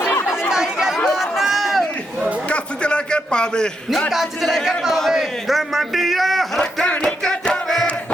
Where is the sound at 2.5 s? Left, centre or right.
Centre.